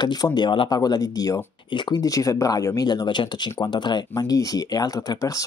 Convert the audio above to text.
che diffondeva la parola di Dio. Il 15 febbraio 1953 Manghisi e altre tre persone